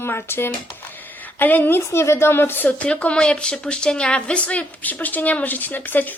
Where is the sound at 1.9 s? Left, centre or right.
Left.